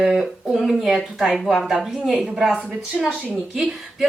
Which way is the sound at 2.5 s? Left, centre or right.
Centre.